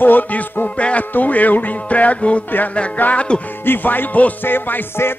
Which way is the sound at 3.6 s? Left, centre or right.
Left.